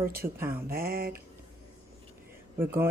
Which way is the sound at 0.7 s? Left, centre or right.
Right.